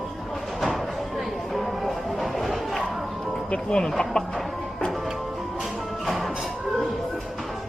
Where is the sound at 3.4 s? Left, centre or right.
Centre.